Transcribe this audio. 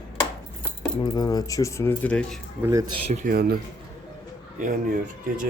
Buradan açıyorsunuz, direkt bu led ışık yanıyor. Gece.